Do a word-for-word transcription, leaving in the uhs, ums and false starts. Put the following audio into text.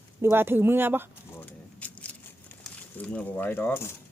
หรือว่าถือเมื่อบ่ บ่เลย คือเมื่อบ่ไหวดอก.